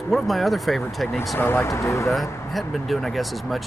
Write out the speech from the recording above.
One of my other favorite techniques that I like to do that I hadn't been doing, I guess, as much